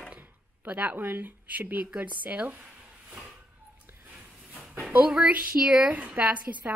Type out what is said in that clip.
But that one should be a good sale. Over here, baskets.